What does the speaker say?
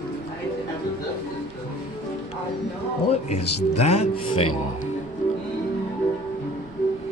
What is that thing?